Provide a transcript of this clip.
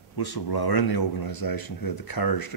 Whistleblower in the organisation who had the courage to